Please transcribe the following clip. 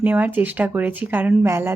নেওয়ার চেষ্টা করেছি, কারণ মেলা।